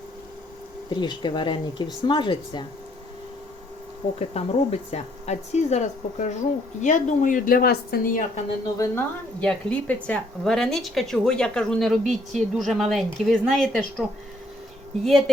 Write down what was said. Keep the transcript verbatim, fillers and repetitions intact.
Трішки вареників смажиться, поки там робиться. А ці зараз покажу. Я думаю, для вас це ніяка не новина, як ліпиться вареничка, чого я кажу, не робіть дуже маленькі. Ви знаєте, що є.